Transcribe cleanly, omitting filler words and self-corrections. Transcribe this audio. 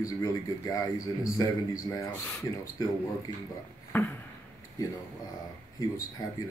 He's a really good guy. He's in his 70s now, you know, still working, but, you know, he was happy.